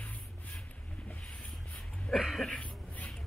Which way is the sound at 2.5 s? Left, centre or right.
Left.